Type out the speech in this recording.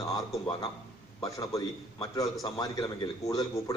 ആർക്കും വാങ്ങാം. ഭക്ഷണപ്പൊതി മറ്റൊരാൾക്ക് സമ്മാനിക്കണമെങ്കിൽ കൂടുതൽ കൂപ്പൺ.